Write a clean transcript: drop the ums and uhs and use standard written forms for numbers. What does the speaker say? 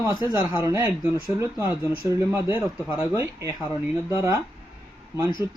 asé, zar harone ekzonor córilottú arekzonor córilor mazé rokto fara goi, e haron inor duara manúicottú.